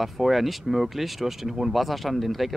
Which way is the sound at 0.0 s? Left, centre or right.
Centre.